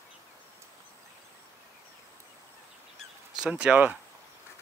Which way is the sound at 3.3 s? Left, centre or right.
Centre.